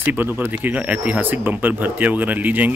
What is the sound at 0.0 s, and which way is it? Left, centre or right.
Speech, right.